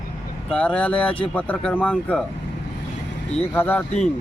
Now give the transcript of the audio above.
कार्यालयाचे पत्र क्रमांक 1003.